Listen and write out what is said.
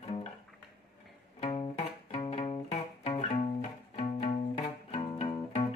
(no speech)